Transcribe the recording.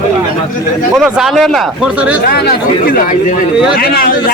ও তো জানে না।